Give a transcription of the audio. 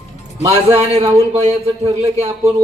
माझं आणि राहुल भाईयाचं ठरलं की आपण.